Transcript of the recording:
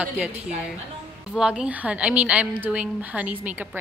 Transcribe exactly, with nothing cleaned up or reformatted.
Not yet here. Vlogging hun- I mean, I'm doing Honey's makeup right.